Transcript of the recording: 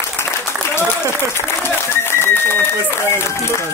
Băi, cum am fost aia.